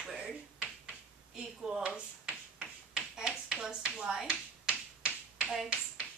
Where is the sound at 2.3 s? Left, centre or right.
Right.